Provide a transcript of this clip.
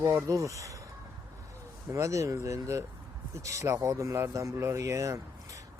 Bordir. Nima deymiz endi, ichki ishlar xodimlaridan bularga ham.